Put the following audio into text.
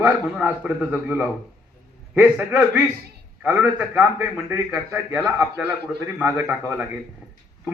म्हणून आजपर्यंत जगलेलो आहोत. हे सगळं विष घालवण्याचं काम काही मंडळी करतायत, याला आपल्याला कुठेतरी मागं टाकावं लागेल.